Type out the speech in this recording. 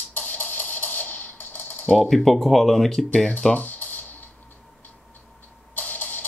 Ó, o pipoco rolando aqui perto, ó.